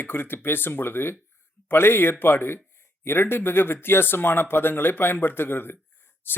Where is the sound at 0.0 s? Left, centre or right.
Left.